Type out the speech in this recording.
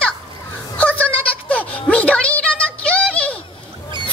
細長くて緑色のキュウリ。